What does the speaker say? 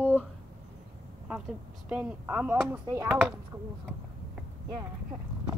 I have to spend, I'm almost 8 hours in school, so yeah.